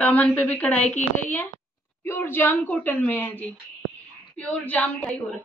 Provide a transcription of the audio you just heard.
दामन पे भी कढ़ाई की गई है। प्योर जाम कॉटन में है जी, प्योर जाम कढ़ाई हो रखी।